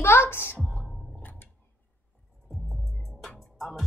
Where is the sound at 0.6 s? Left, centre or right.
Centre.